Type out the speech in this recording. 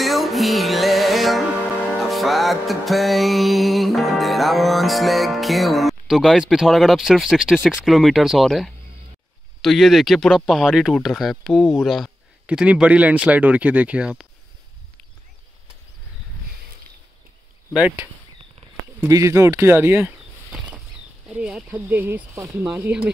तो गाइस पिथौरागढ़ अब सिर्फ 66 किलोमीटर्स और है। तो ये देखिए पूरा पहाड़ी टूट रखा है पूरा, कितनी बड़ी लैंडस्लाइड हो रखी है देखिए आप। बैठ, बीच बीच में उठ के जा रही है। अरे यार थक गए हैं इस हिमालय में।